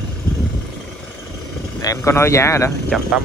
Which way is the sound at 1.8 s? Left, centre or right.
Centre.